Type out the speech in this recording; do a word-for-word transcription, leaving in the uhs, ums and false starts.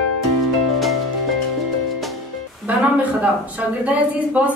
به نام خدا. شاگردای عزیز، باز.